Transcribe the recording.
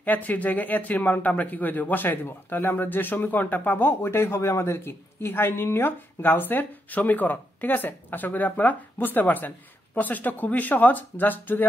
A3-র জায়গায় A3-র মানটা আমরা কি করে দিব, বসাই দিব। তাহলে আমরা যে সমীকরণটা পাবো ওইটাই হবে আমাদের কি ইহাই নির্ণয় গাউসের সমীকরণ। ঠিক আছে, আশা করি আপনারা বুঝতে পারছেন। প্রসেসটা খুবই সহজ, জাস্ট যদি